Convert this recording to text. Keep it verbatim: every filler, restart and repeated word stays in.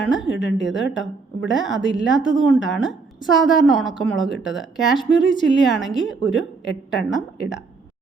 ആണ് ഇടേണ്ടത് കേട്ടോ. ഇവിടെ അതില്ലാത്തത് കൊണ്ടാണ് സാധാരണ ഉണക്കമുളക് ഇട്ടത്. കാശ്മീരി ചില്ലി ആണെങ്കിൽ ഒരു എട്ടെണ്ണം ഇടാം.